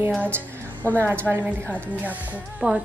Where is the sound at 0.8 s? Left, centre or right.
Left.